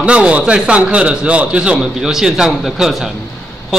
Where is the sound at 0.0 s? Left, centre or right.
Centre.